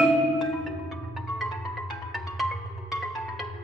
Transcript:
(no speech)